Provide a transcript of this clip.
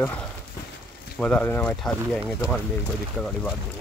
बता देना भाई, ठा ले आएंगे तुम्हारे लिए, कोई दिक्कत वाली बात नहीं है।